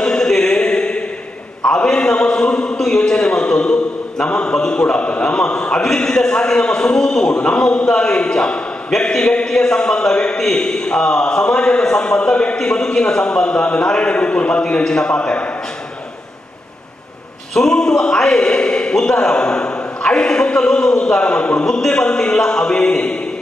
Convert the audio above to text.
ಬದುಕುದೇರೆ ಅವೇ ನಮ್ಮ ಸುರುಟ್ಟು ಯೋಚನೆ ಮತ್ತೊಂದು ನಮ್ಮ ಬದುಕೋಡಾಗ್ತದೆ. ನಮ್ಮ ಅಭಿವೃದ್ಧಿದ ಸಾಧಿ ನಮ್ಮ ಸುರೂತು ಓಡು, ನಮ್ಮ ಉದ್ಧಾರ ಎಂಚ, ವ್ಯಕ್ತಿ ವ್ಯಕ್ತಿಯ ಸಂಬಂಧ, ವ್ಯಕ್ತಿ ಸಮಾಜದ ಸಂಬಂಧ, ವ್ಯಕ್ತಿ ಬದುಕಿನ ಸಂಬಂಧ ಅಂದ್ರೆ ನಾರಾಯಣ ಗುರುಕುಲ್ ಪಂತಿನಂಚಿನ ಪಾತ್ರ ಸುರುಟು ಆಯೆ ಉದ್ಧಾರ ಅವನು ಐದು ಬೊಕ್ಕ ಲೋಕ ಉದ್ಧಾರ ಮಾಡ್ಕೊಂಡು ಬುದ್ಧಿ ಬಂತಿಲ್ಲ ಅವೇನೆ.